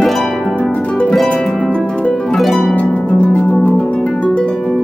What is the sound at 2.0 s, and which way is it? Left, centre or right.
Harp, centre.